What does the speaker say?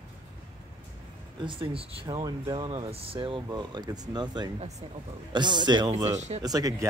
This thing's chowing down on a sailboat like it's nothing. A sailboat. A sailboat. It's like a